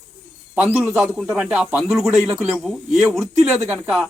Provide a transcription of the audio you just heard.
పందులను చదువుకుంటారంటే ఆ పందులు కూడా వీళ్ళకు లేవు, ఏ వృత్తి లేదు కనుక.